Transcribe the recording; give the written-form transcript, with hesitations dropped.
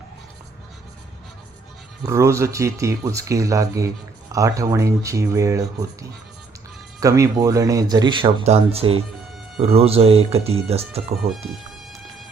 रोजची ती उचकी लागे आठवणींची वेळ होती. कमी बोलणे जरी शब्दांचे, रोज एक ती दस्तक होती.